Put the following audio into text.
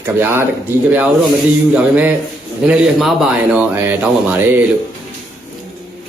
ကြပြာဒီကြပြာကိုတော့မသိဘူးဒါပေမဲ့နည်းနည်းလေးအမှားပါရင်တော့တောင်းပန်ပါတယ်လို့။